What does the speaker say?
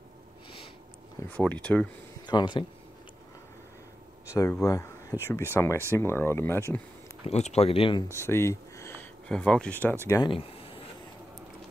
42 kind of thing. So it should be somewhere similar, I'd imagine. But let's plug it in and see if our voltage starts gaining.